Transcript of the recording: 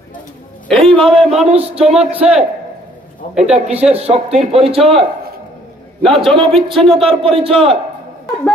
এইভাবে মানুষ জমাচ্ছে, এটা কিসের শক্তির পরিচয় না জনবিচ্ছিন্নতার পরিচয়?